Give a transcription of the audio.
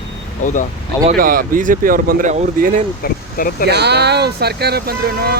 ಹೌದಾ? ಅವಾಗ ಬಿಜೆಪಿ ಅವ್ರು ಬಂದ್ರೆ ಅವ್ರದ್ದು ಏನೇನು ತರ್ತಾರೆ? ಯಾವ ಸರ್ಕಾರ ಬಂದ್ರೂ.